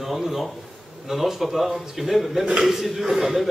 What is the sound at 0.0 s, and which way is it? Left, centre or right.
A man's voice, centre.